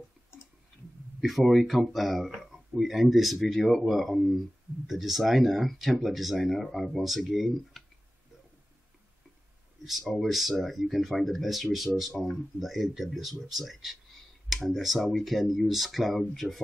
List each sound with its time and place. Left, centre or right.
1.2 s speech: centre
9.8 s speech: centre